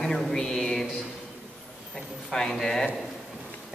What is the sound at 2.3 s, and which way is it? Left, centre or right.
Speech, centre.